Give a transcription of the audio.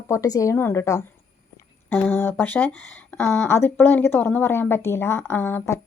Support ചെയ്യണമുണ്ട് കേട്ടോ. പക്ഷേ അതിപ്പോഴും എനിക്ക് തുറന്ന് പറയാൻ പറ്റിയില്ല.